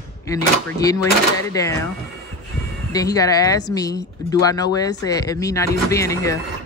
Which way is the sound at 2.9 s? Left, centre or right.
Centre.